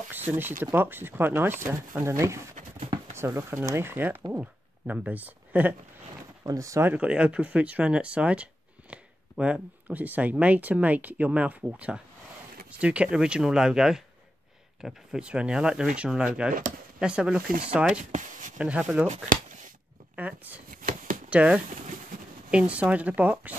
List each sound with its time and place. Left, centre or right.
0.1 s speech: right
3.3 s speech: right
4.3 s speech: centre
6.4 s speech: right
7.0 s speech: right
20.2 s speech: right